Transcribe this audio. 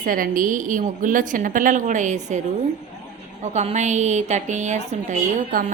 వేసారండి. ఈ ముగ్గుల్లో చిన్నపిల్లలు కూడా వేసారు. ఒక అమ్మాయి 13 ఇయర్స్ ఉంటాయి, ఒక అమ్మాయి.